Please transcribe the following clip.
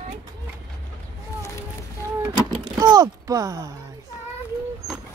Опа!